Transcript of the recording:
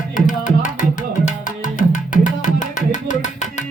நீ வராம போடாதே. இராமரை கைபிடிச்சி.